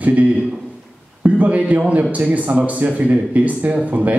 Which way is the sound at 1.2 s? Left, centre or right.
Right.